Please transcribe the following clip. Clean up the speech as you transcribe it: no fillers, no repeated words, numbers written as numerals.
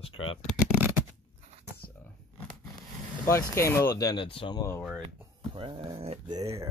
This crap. So the box came a little dented, so I'm a little worried. Right there.